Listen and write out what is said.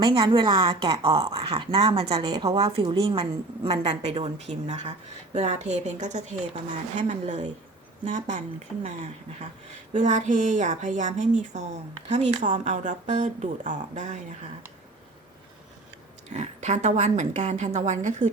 ไม่งั้นเวลาแกะออกอะค่ะ หน้ามันจะเละเพราะว่า filling มันดันไปโดนพิมพ์นะคะ เวลาเทเพนก็จะเทประมาณให้มันเลยหน้าแบนขึ้นมานะคะ เวลาเทอย่าพยายามให้มีฟอง ถ้ามีฟองเอา dropper ดูดออกได้นะคะ ทานตะวันเหมือนกันทานตะวันก็คือ